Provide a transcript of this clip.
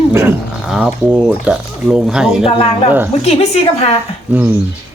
เอาปูจะลงให้ ลงตารางแล้ว เด้อ เมื่อกี้ไม่ซีกับหา อืม